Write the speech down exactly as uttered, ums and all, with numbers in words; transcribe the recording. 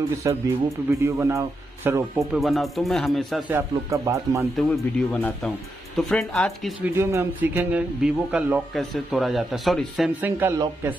कि sir Vivo पे video बनाओ, सर ओप्पो पे बनाओ, तो मैं हमेशा से आप लोग का बात मानते हुए वीडियो बनाता हूँ। तो फ्रेंड आज की इस वीडियो में हम सीखेंगे वीवो का लॉक कैसे तोड़ा जाता है, सॉरी सैमसंग का लॉक कैसे।